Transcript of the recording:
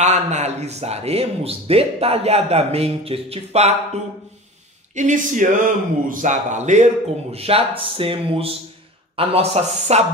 Analisaremos detalhadamente este fato. Iniciamos a valer, como já dissemos, a nossa